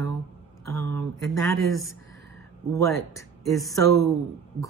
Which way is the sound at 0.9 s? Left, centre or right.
Centre.